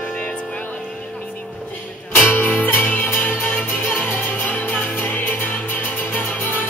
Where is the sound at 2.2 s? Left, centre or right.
Left.